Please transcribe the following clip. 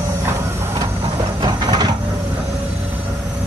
(no speech)